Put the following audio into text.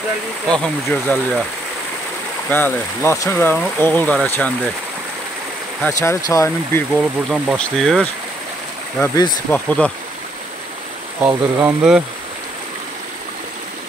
Baxın bu gözəlliyə. Bəli, Laçın rayonu Oğuldərə kəndi. Həkəri çayının bir qolu buradan başlayır və biz, bax bu da baldırğandır.